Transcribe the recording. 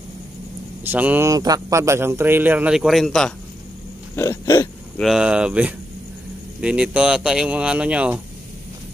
Isang truck pad ba, isang trailer na di 40. Grabe. Din ito ata yung mga ano niya oh.